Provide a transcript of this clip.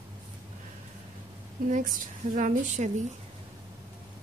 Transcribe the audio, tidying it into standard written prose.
Next, Ramish Ali.